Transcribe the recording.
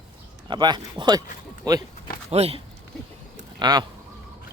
เอาไป โอ้ย โอ้ย โอ้ย เอา